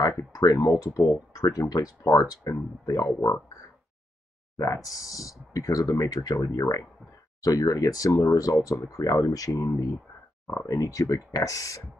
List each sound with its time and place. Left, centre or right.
0.3 s speech: left
4.8 s speech: left